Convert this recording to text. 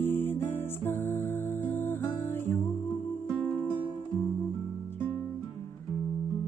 Не знають.